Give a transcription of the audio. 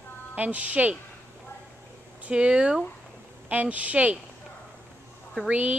And shape. 2, and shape. 3.